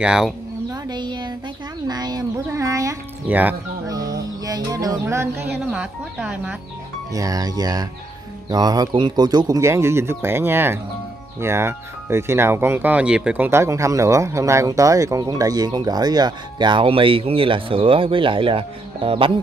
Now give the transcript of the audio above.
Gạo. Hôm đó đi tới khám hôm nay bữa thứ hai á. Dạ. Rồi về đường lên cái nó mệt quá trời mệt. Dạ dạ. Rồi thôi cũng cô chú cũng dáng giữ gìn sức khỏe nha. Dạ. Thì khi nào con có dịp thì con tới con thăm nữa. Hôm nay con tới thì con cũng đại diện con gửi gạo, mì cũng như là sữa với lại là bánh.